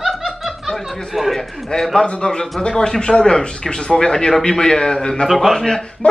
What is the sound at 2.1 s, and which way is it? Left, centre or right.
A man's voice, centre.